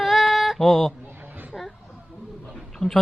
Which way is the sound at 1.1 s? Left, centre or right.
Right.